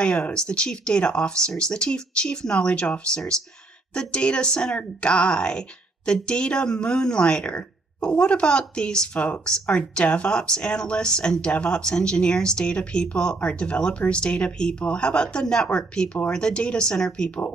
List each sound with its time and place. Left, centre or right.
0.0 s speech: left